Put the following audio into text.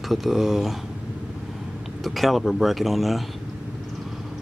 Put the caliper bracket on there.